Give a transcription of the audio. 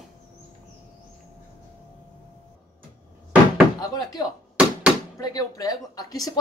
Agora aqui, ó, preguei o prego. Aqui você pode